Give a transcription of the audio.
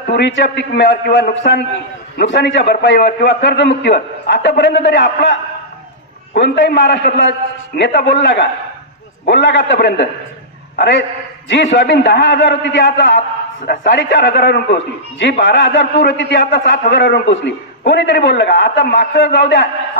तुरीच्या पीक विम्यावर किंवा नुकसानीच्या भरपाईवर किंवा कर्जमुक्तीवर आतापर्यंत तरी आपला कोणताही महाराष्ट्रातला नेता बोलला का? बोलला का आतापर्यंत? अरे, जी सोयाबीन 10,000 होती ती आता 4,500वरून पोहोचली. जी 12,000 तूर होती ती आता 7,000वरून पोहोचली. कोणीतरी बोललं का? आता मागचं जाऊ द्या.